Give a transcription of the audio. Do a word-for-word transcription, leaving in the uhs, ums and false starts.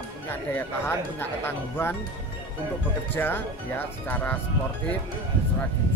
Punya daya tahan, punya ketangguhan untuk bekerja ya secara sportif, secara.